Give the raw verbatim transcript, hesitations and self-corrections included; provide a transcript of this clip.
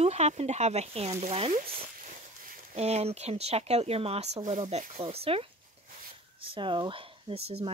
Happen to have a hand lens and can check out your moss a little bit closer. So this is my